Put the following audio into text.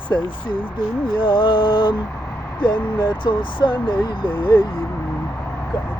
Sensiz dünyam cennet olsa neyleyeyim?